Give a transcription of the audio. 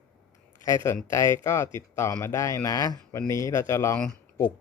ใครสนใจก็ติดต่อมาได้นะ วันนี้เราจะลองปลุก